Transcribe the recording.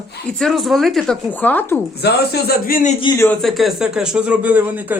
І це розвалити таку хату? За ось за 2 неділі оце каже, що зробили вони, каже.